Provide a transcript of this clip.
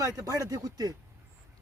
বাইরে দিয়ে কুত্তে।